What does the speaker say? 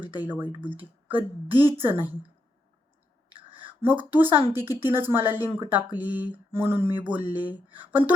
ताईला वाईट बोलते? कधीच नाही. मग तू सांगते की तिनंच मला लिंक टाकली म्हणून मी बोलले, पण तू.